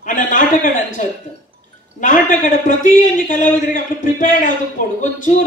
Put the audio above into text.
ಅಣ್ಣ ನಾಟಕಡ ಅಂಚತ್ತು ನಾಟಕದ ಪ್ರತಿಯೊಂದು ಕಲಾವಿದರಿಗೆ ಅಕ್ಲು ಪ್ರಿಪೇರ್ಡ್ ಆದ ಪೋಡು ಒಂಚೂರು.